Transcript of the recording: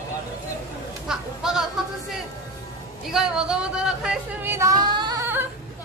자, 오빠가 사주신 이걸 먹어보도록 하겠습니다.